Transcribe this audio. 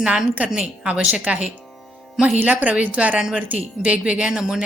स्नान करणे आवश्यक आहे. महिला प्रवेशद्वारांवरती वेगवेगळ्या नमुन्या.